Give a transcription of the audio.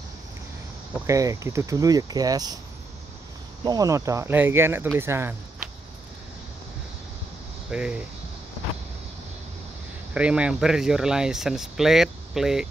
Oke, gitu dulu ya, guys. Mau ngono tok. Lah, iki enek tulisan. Weh. Remember your license plate, play.